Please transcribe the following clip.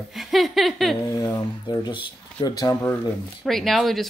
They're just good-tempered and right now they're just